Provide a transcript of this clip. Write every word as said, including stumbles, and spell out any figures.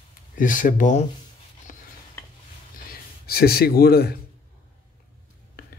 Isso é bom. Você segura.